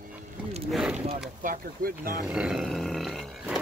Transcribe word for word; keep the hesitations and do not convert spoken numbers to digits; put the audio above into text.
You red motherfucker, quit knocking.